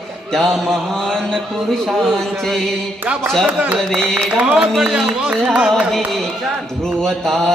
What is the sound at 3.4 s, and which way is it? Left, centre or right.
Speech, centre.